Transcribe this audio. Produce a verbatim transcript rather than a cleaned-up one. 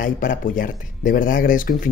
Ahí para apoyarte. De verdad agradezco infinitamente.